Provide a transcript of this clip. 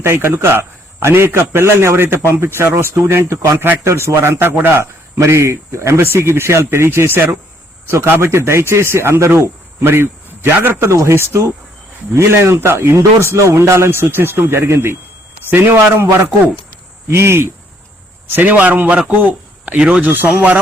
ఉంటాయి కనుక అనేక పిల్లల్ని ఎవరైతే పంపించారో స్టూడెంట్ కాంట్రాక్టర్స్ వారంతా కూడా మరి ఎంబసీకి విషయాలు తెలియజేశారు. సో కాబట్టి దయచేసి అందరూ మరి జాగ్రత్తలు వహిస్తూ వీలైనంత ఇండోర్స్ లో ఉండాలని సూచించడం జరిగింది. శనివారం వరకు, ఈరోజు సోమవారం.